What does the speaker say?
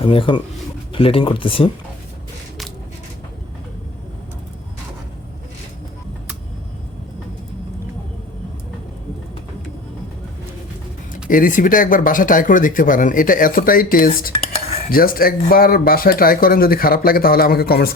আমি এখন প্লেটিং করতেছি। এই রেসিপিটা একবার বাসায় ট্রাই করে দেখতে পারেন, এটা এতটাই টেস্ট, জাস্ট একবার বাসায় ট্রাই করেন, যদি খারাপ লাগে তাহলে আমাকে কমেন্টস।